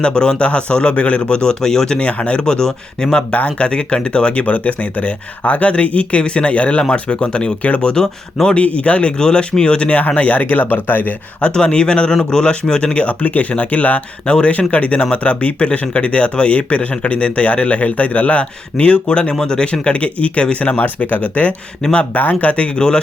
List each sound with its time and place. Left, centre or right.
0.0 s a man's voice: left
2.0 s a man's voice: left
3.3 s a man's voice: left
8.0 s speech: centre
8.5 s a man's voice: left
10.5 s speech: left
11.5 s a man's voice: left